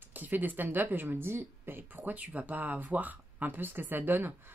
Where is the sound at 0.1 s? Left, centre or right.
Right.